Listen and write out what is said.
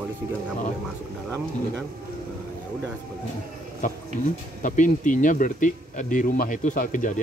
Polisi juga nggak boleh masuk ke dalam, ya kan? Nah, ya udah seperti itu. Tapi intinya berarti di rumah itu saat kejadian.